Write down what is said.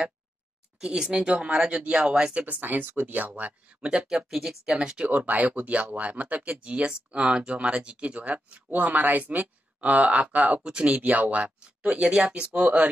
कि इसमें जो हमारा जो दिया हुआ है सिर्फ साइंस को दिया हुआ है, मतलब कि फिजिक्स, केमिस्ट्री और बायो को दिया हुआ है, मतलब कि जीएस जो हमारा जीके जो है वो हमारा इसमें आपका कुछ नहीं दिया हुआ है। तो यदि आप इसको